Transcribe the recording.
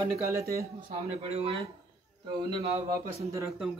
निकाले थे, वो सामने पड़े हुए हैं, तो उन्हें मैं वापस अंदर रखता हूँ।